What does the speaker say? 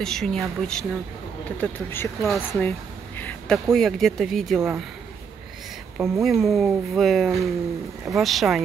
Еще необычный. Вот этот вообще классный. Такой я где-то видела. По-моему, в Ашане.